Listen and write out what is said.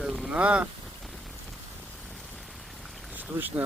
Луна. Штучная.